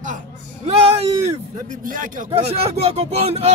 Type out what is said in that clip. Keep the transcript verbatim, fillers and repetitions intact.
Live. Na bibi yake ako wapi? Gachagua ako pon.